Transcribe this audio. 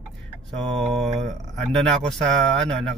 So ando na ako sa ano,